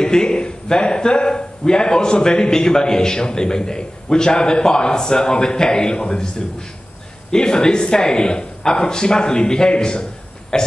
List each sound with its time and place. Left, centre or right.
0.0 s a man's voice: centre
7.2 s a man's voice: left